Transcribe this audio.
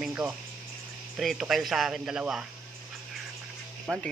Ko. Prito kayo sa akin dalawa. Man,